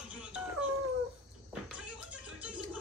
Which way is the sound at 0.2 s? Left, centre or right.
Centre.